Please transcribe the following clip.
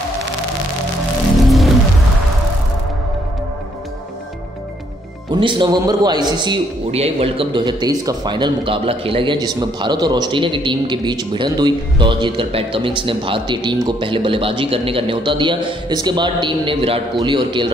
19 नवंबर को ICC ODI world cup 2023 का final मुकाबला खेला गया, जिसमें भारत और ऑस्ट्रेलिया की टीम के बीच भिड़ंत हुई। टॉस जीतकर पैट कमिंस ने भारतीय टीम को पहले बल्लेबाजी करने का न्योता दिया। इसके बाद टीम ने विराट कोहली और केएल।